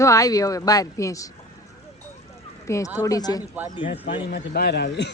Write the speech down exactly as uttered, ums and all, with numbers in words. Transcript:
જો આવી હવે બહાર ભેંસ. ભેંસ થોડી છે. ભેંસ પાણીમાંથી બહાર આવી.